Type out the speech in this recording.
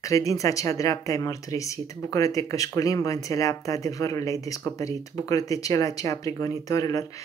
Credința cea dreaptă ai mărturisit. Bucură-te că-și cu limbă înțeleaptă adevărul le-ai descoperit. Bucură-te cela ce a prigonitorilor.